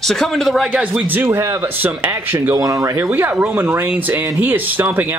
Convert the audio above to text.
So coming to the right, guys, we do have some action going on right here. We got Roman Reigns, and he is stomping out.